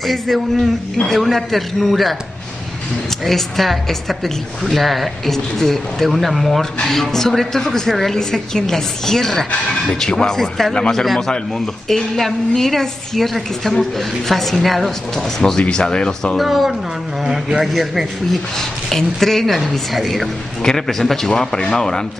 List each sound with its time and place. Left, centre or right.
0.0 s a woman's voice: centre
0.9 s a woman's voice: centre
1.2 s a woman's voice: centre
3.3 s a woman's voice: centre
15.6 s speech: left
16.3 s a woman's voice: centre
18.3 s a woman's voice: centre